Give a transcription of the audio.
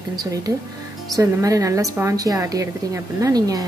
சொல்லிட்டு. ஸோ இந்த மாதிரி நல்லா ஸ்பாஞ்சியாக ஆட்டி எடுத்துட்டிங்க அப்படின்னா நீங்கள்